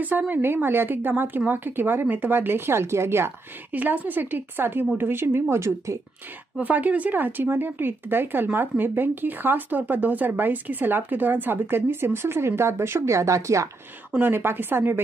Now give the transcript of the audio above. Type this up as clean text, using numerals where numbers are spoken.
पाकिस्तान में नए मालियाती इकदाम के मौके के बारे में तबादला ख्याल किया गया। इजलास में सेक्रेटरी इक़्तिसादी उमूर डिवीजन भी मौजूद थे। वफाकी वज़ीर अहद चीमा ने अपनी इब्तदाई कलमात में बैंक की खास तौर पर 2022 के सैलाब के दौरान साबित कदमी से मुसलसल इमदाद पर शुक्रिया अदा किया। उन्होंने पाकिस्तान में।